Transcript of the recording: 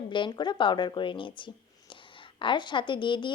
Blend করে powder করে নিয়েছি। আর সাথে দিয়ে।